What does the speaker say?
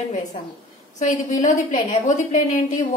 వేసాము. సో ఇది below the plane. Above the plane ఏంటి?